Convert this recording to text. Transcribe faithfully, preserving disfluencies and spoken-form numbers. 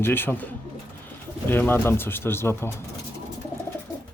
Pięćdziesiąt. Nie wiem, Adam coś też złapał.